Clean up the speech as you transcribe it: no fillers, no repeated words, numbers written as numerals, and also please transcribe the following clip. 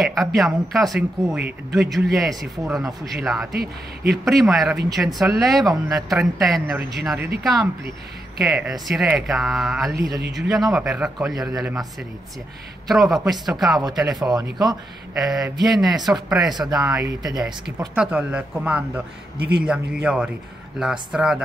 Abbiamo un caso in cui due giuliesi furono fucilati. Il primo era Vincenzo Alleva, un trentenne originario di Campli, che si reca al lido di Giulianova per raccogliere delle masserizie. Trova questo cavo telefonico, viene sorpreso dai tedeschi, portato al comando di Villa Migliori, la strada.